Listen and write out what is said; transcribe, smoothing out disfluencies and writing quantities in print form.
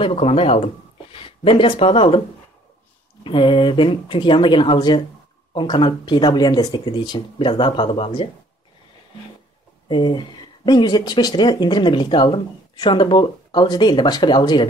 Bu kumandayı aldım. Ben biraz pahalı aldım. Benim çünkü yanında gelen alıcı 10 kanal PWM desteklediği için biraz daha pahalı bu alıcı. Ben 175 liraya indirimle birlikte aldım. Şu anda bu alıcı değil de başka bir alıcıyla.